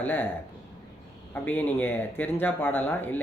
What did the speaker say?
அப்படியே நீங்கள் தெரிஞ்சால் பாடலாம், இல்லை.